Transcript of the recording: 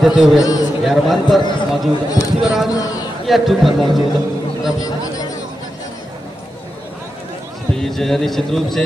देते हुए यारमान पर मौजूद पृथ्वीराज या टू पर मौजूद रवि। बीच निश्चित रूप से।